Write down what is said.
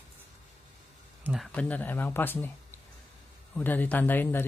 Nah, bener emang pas nih. Udah ditandain dari